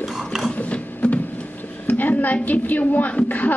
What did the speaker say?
And like if you want